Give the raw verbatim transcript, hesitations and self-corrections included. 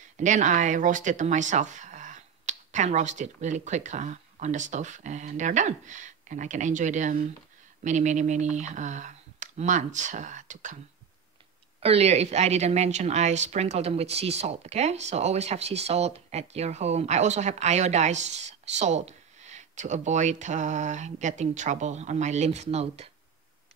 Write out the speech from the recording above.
And then I roasted them myself, uh, pan roasted really quick uh, on the stove, and they're done. And I can enjoy them many, many, many uh, months uh, to come. Earlier, if I didn't mention, I sprinkle them with sea salt, okay? So always have sea salt at your home. I also have iodized salt to avoid uh, getting trouble on my lymph node.